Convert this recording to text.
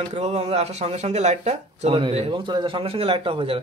স্বয়ংক্রিয়ভাবে আমরা আসার সঙ্গে সঙ্গে লাইটটা চলে উঠবে এবং চলে যাওয়ার সঙ্গে সঙ্গে লাইটটা অফ হয়ে যাবে।